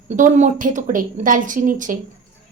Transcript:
2 मोठे तुकडे दालचिनीचे.